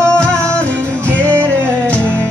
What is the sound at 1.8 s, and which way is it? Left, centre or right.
Music, left.